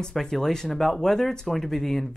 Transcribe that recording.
Speculation about whether it's going to be the